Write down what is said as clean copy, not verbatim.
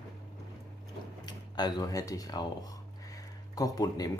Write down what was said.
Also hätte ich auch Kochbunt nehmen